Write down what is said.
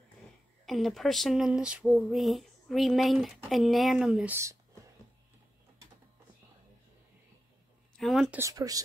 And the person in this will remain anonymous. I want this person.